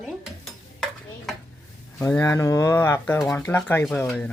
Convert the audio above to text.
వదినా, నువ్వు అక్క వంటలక్క అయిపోయావు వదిన.